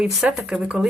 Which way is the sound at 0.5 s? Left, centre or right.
Right.